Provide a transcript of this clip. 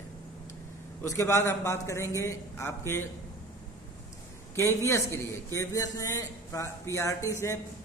उसके बाद हम बात करेंगे आपके केवीएस के लिए। केवीएस में पीआरटी से।